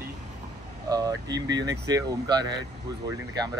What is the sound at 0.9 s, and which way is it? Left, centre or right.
Speech, centre.